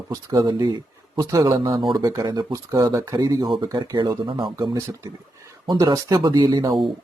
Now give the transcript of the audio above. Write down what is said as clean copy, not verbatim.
ಪುಸ್ತಕಗಳನ್ನ ನೋಡ್ಬೇಕಾದ್ರೆ, ಅಂದ್ರೆ ಪುಸ್ತಕದ ಖರೀದಿಗೆ ಹೋಗ್ಬೇಕಾದ್ರೆ ಕೇಳೋದನ್ನ ನಾವು ಗಮನಿಸಿರ್ತೀವಿ. ಒಂದು ರಸ್ತೆ ಬದಿಯಲ್ಲಿ ನಾವು.